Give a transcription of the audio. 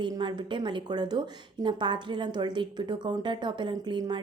Clean ಮಾಡಿಬಿಟ್ಟೆ ಮಲಿಕೊಳ್ಳೋದು. ಇನ್ನು ಪಾತ್ರೆ ಎಲ್ಲ ತೊಳೆದಿಟ್ಬಿಟ್ಟು ಕೌಂಟರ್ ಟಾಪ್ ಎಲ್ಲ ಕ್ಲೀನ್ ಮಾಡಿ.